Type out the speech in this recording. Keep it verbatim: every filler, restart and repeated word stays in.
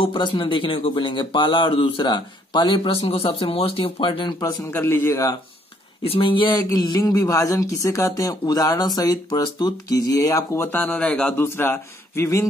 प्रश्न देखने को मिलेंगे, पहला और दूसरा। पहले प्रश्न को सबसे मोस्ट इंपॉर्टेंट प्रश्न कर लीजिएगा। इसमें यह है कि लिंग विभाजन किसे कहते हैं, उदाहरण सहित प्रस्तुत कीजिए, आपको बताना रहेगा। दूसरा, विभिन्न।